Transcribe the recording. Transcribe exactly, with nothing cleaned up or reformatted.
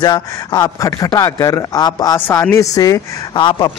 आप खटखटा कर आप आसानी से आप।